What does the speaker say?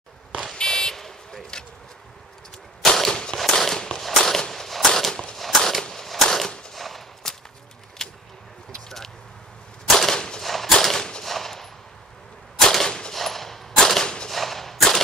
You can stack it.